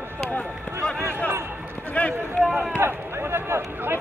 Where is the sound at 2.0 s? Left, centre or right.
Left.